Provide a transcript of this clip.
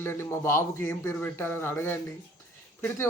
మా బాబుకి ఏం పేరు పెట్టాలని అడగండి. పెడితే.